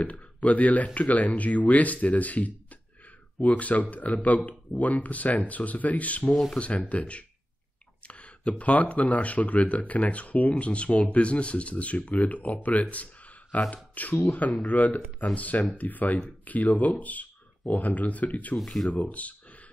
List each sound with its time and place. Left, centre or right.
0.0 s speech: left
12.8 s a sound: left
13.9 s speech: left